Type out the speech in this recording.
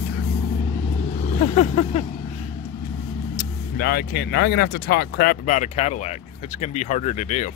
Now I can't. Now I'm going to have to talk crap about a Cadillac. It's going to be harder to do.